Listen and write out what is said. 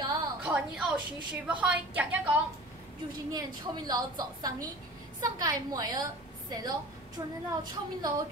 看人屙屎屎朏害，遽遽講。 有一年，丈人佬做生意，生个妹仔、細佬，轉來摎丈人佬